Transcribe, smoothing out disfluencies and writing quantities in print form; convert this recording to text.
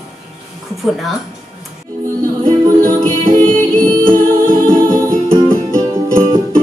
Kupuna.